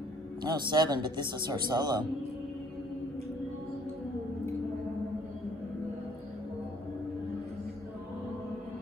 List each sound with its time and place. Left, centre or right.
0.4 s a man's voice: centre